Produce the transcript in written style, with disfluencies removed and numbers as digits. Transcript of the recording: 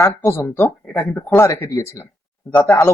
আগ পর্যন্ত এটা কিন্তু খোলা রেখে দিয়েছিলাম যাতে আলো।